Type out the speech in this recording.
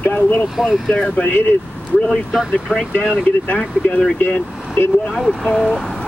Got a little close there, but it is really starting to crank down and get its act together again in what I would call